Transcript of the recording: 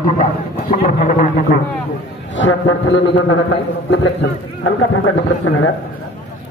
ସୁନ୍ଦର ଭାବେ ବଲଟିକୁ ସେଭ୍ କରିଥିଲେ ନିଜ ଦଳ ପାଇଁ। ଡିଫ୍ଲେକ୍ସନ, ହାଲକା ଫୁଲକା ଡିଫ୍ଲେକ୍ସନ ହେଲା।